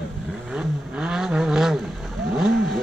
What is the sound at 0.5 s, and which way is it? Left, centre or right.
Vehicle, centre.